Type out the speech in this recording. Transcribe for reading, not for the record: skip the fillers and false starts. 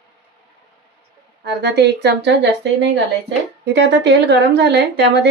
अर्धा ते 1 चमचा, जास्तही नाही घालायचं आहे. इथे आता तेल गरम झालंय, त्यामध्ये.